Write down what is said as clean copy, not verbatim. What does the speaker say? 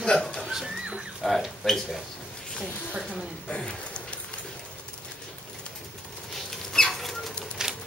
All right, thanks, guys. Thanks for coming in.